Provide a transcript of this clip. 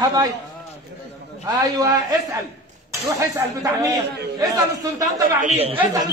حبايبي. أيوه اسال، روح اسال بتاع مين، اسال السلطان تبع مين، اسال.